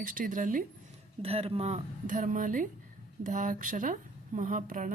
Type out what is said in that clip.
Next ಇದರಲ್ಲಿ ಧರ್ಮ, ಧರ್ಮಲಿ ಧ ಅಕ್ಷರ ಮಹಾಪ್ರಾಣ.